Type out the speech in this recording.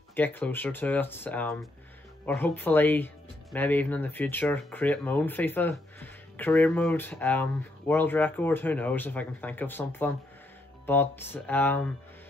Get closer to it, or hopefully maybe even in the future create my own FIFA career mode world record. Who knows if I can think of something. But